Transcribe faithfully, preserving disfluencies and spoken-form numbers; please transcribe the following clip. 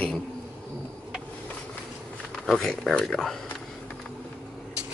Okay, there we go.